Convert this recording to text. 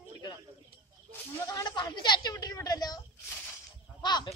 നമ്മൾ കാണാൻ പറപ്പിച്ച് അറ്റ വിട്ടിട്ടല്ലോ. ആ.